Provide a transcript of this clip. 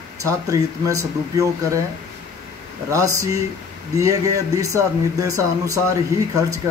छात्र हित में सदुपयोग करें, राशि दिए गए दिशा निर्देशानुसार ही खर्च करें।